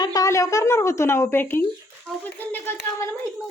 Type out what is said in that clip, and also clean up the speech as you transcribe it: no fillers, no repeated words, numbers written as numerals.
आता आल्यावर करणार होतो ना हो पॅकिंग. अहो, पण संध्याकाळचं आम्हाला माहित नव्हतं.